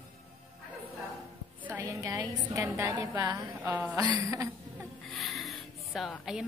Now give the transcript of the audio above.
So, ayan guys. Ganda, diba? Oh. So, ayun.